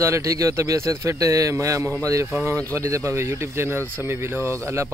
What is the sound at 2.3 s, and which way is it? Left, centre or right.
Speech, right.